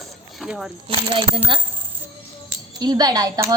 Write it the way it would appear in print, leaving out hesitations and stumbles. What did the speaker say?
ಈಗ ಇದನ್ನ ಇಲ್ಲಿ ಬೇಡ ಆಯ್ತಾ?